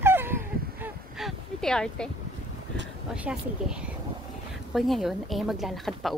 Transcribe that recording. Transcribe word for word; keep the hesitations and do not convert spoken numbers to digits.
Arte-arte. O siya, sige. Ako ngayon, eh, maglalakad pa.